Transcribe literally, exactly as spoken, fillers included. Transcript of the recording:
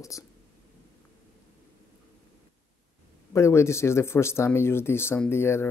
By the way, this is the first time I use this on the header.